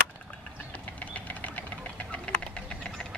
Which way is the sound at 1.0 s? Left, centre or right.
Left.